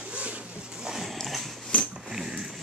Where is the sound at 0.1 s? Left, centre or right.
Right.